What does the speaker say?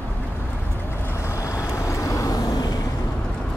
(no speech)